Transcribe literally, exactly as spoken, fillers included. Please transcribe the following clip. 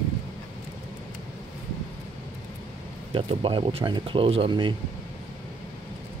Got the Bible trying to close on me.